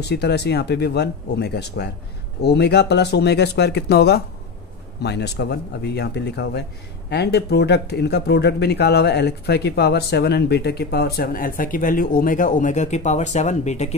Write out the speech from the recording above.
उसी तरह से यहाँ पे भी 1 omega square, omega plus omega square कितना होगा, माइनस का 1, अभी यहाँ पे लिखा हुआ है। एंड प्रोडक्ट, इनका प्रोडक्ट भी निकाला हुआ है, अल्फा की power 7 and beta की पावर 7। अल्फा की value omega, omega की पावर 7, बीटा की।